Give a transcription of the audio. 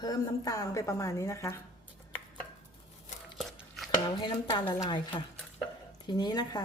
เพิ่มน้ำตาลไปประมาณนี้นะคะ เคล้าให้น้ำตาลละลายค่ะ ทีนี้นะคะ